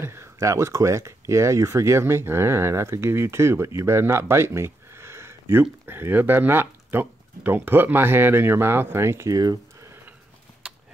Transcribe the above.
That was quick. Yeah, you forgive me? All right, I forgive you too, but you better not bite me. You better not. Don't put my hand in your mouth. Thank you.